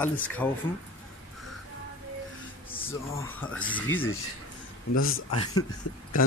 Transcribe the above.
Alles kaufen. So, es ist riesig. Und das ist ein ganz